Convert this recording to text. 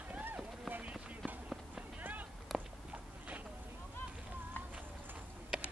I wonder why we didn't see her.